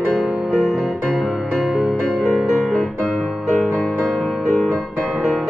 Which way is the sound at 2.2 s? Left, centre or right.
Centre.